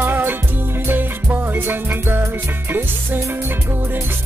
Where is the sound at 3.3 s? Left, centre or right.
Right.